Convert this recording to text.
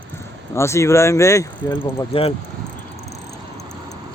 Nasıl İbrahim Bey? Gel baba gel.